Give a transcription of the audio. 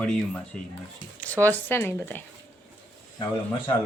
મળિયુંમાં છે એ મરચી. સોસ છે ને એ બધા. આ ઓલો મસાલો.